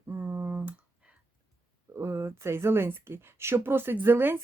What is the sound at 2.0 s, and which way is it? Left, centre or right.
Speech, right.